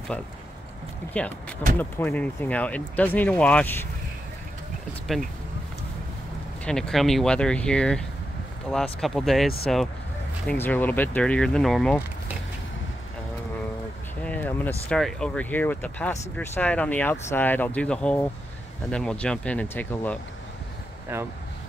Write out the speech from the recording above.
But yeah, I'm gonna point anything out. It does need a wash. It's been kind of crummy weather here the last couple days, so things are a little bit dirtier than normal. Okay, I'm gonna start over here with the passenger side on the outside. I'll do the whole, and then we'll jump in and take a look. Now,